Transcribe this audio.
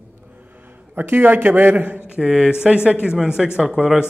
Aquí hay que ver que 6x menos x al cuadrado es